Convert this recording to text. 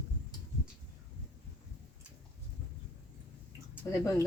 บ่ได้เบิ่ง